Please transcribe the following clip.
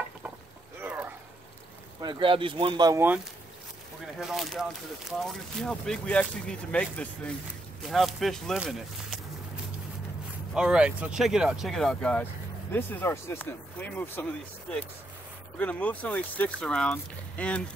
I'm gonna grab these one by one. We're gonna head on down to this pond. We're gonna see how big we actually need to make this thing to have fish live in it. All right, so check it out, guys. This is our system. Let me move some of these sticks. We're gonna move some of these sticks around, and